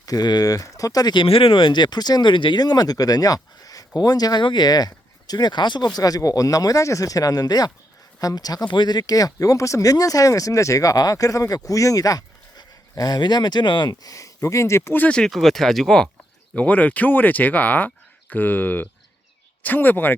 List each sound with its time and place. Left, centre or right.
0.0 s speech: left
1.7 s speech: left
14.9 s speech: left
15.2 s speech: centre
16.6 s speech: left